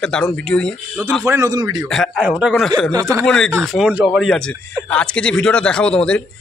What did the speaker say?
একটা দারুণ ভিডিও নিয়ে। নতুন ফোনে নতুন ভিডিও। হ্যাঁ, ওটা কোনো নতুন ফোনের কি, ফোন সবারই আছে। আজকে যে ভিডিওটা দেখাবো তোমাদের।